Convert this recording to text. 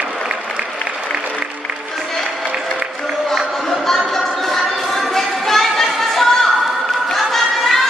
そして今日はこの監督のためにも絶対勝ちましょう。中村。